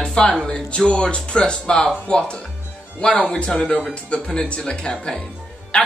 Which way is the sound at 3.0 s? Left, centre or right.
Left.